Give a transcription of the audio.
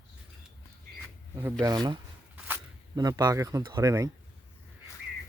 Banana, banana পাক এখনো ধরে নাই।